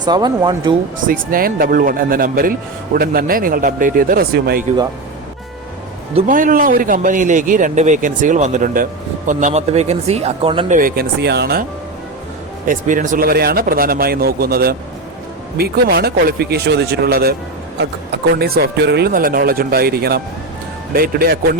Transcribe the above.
7126911 എന്ന നമ്പറിൽ ഉടൻ തന്നെ നിങ്ങളുടെ അപ്ഡേറ്റ് ചെയ്ത് റെസ്യൂം അയക്കുക. ദുബായിലുള്ള ഒരു കമ്പനിയിലേക്ക് രണ്ട് വേക്കൻസികൾ വന്നിട്ടുണ്ട്. ഒന്നാമത്തെ വേക്കൻസി അക്കൗണ്ടന്റ് വേക്കൻസിയാണ്. എക്സ്പീരിയൻസ് ഉള്ളവരെയാണ് പ്രധാനമായും നോക്കുന്നത്. ബികോം ആണ് ക്വാളിഫിക്കേഷൻ ചോദിച്ചിട്ടുള്ളത്. അക്കൗണ്ടിംഗ് സോഫ്റ്റ്വെയറുകളിൽ നല്ല നോളജ് ഉണ്ടായിരിക്കണം. Day to day accounting.